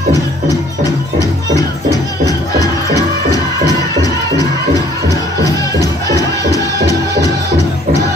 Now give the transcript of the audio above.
(no speech)